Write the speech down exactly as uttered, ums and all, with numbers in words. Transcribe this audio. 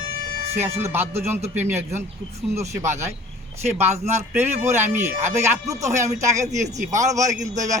সে আসলে বাদ্যযন্ত্র প্রেমী একজন, খুব সুন্দর সে বাজায়। সে বাজনার প্রেমে পড়ে আমি আবেগ আপ্লুত হয়ে আমি টাকা দিয়েছি বারবার, কিন্তু আমি।